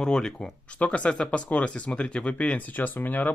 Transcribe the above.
Ролику. Что касается по скорости, смотрите, VPN сейчас у меня работает.